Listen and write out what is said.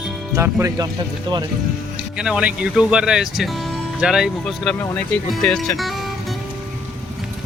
তারপরে এই গ্রামটা ঘুরতে পারেন। এখানে অনেক ইউটিউবাররা এসছে, যারা এই মুখোশ গ্রামে অনেকেই ঘুরতে এসছেন।